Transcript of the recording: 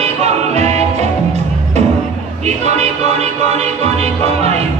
Con leche y con maíz.